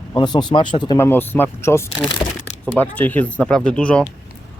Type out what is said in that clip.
One są smaczne. Tutaj mamy o smaku czosnku. Zobaczcie, ich jest naprawdę dużo.